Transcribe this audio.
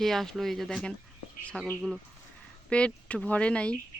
খেয়ে আসলো। এই যে দেখেন ছাগলগুলো পেট ভরে নাই।